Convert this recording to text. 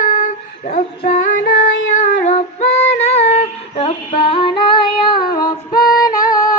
রব্বানা ইয়া রব্বানা, রব্বানা ইয়া রব্বানা।